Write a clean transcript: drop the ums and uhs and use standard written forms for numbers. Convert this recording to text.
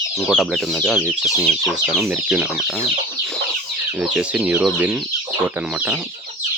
ఇంకో టాబ్లెట్ ఉన్నది, అది వచ్చేసి నేను చూస్తాను, మెర్క్యూన్ అనమాట. ఇది వచ్చేసి న్యూరోబియాన్ ఫోర్ట్ అనమాట.